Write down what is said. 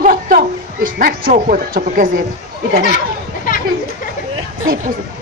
Megragadta, és megcsókolta csak a kezét. Ide, né. Szép.